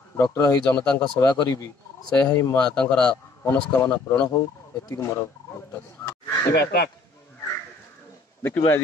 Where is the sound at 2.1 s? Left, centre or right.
Centre.